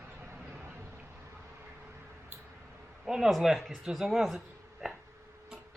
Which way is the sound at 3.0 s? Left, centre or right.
Centre.